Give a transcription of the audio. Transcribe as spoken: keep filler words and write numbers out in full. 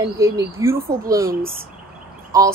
And gave me beautiful blooms all.